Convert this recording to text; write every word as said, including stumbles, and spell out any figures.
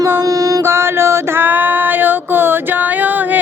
মঙ্গলদায়ক জয় হে।